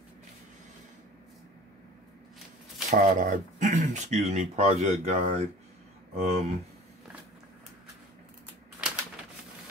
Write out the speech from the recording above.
Tie-dye, excuse me, project guide.